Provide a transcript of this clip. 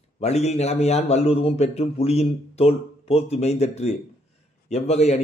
வழியில் நிலைமையான் வல்லுதுவும் பெற்றும் புலியின் தோல் போர்த்து மேய்ந்தற்று எவ்வகை அணி.